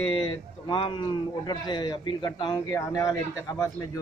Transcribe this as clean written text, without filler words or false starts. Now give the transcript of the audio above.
तमाम वोटर से अपील करता हूँ कि आने वाले इंतखाबात में जो।